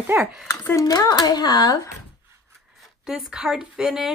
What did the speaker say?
There. So now I have this card finished.